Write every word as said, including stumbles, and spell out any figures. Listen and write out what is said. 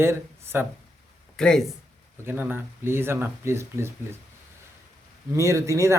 Subscribe, ఓకేనా? Please అన్న, please please please. మీరు తినేది.